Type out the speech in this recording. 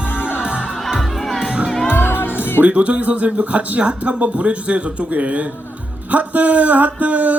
우리 노정희 선생님도 같이 하트 한번 보내주세요. 저쪽에 하트 하트.